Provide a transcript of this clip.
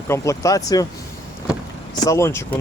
Комплектацію. Салончик у